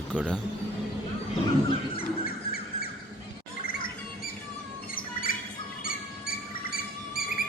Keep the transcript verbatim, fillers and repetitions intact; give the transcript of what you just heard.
కూడా.